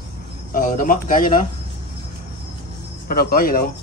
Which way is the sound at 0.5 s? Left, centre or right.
Left.